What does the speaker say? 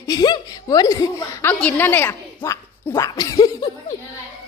บุญเอากินนั่นเลยอ่ะวับวับ